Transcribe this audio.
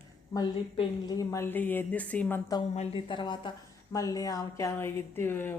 మళ్ళీ పెళ్ళి, మళ్ళీ ఏంది సీమంతం, మళ్ళీ తర్వాత మళ్ళీ ఆమెకి ఇది.